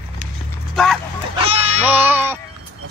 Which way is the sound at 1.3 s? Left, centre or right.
Centre.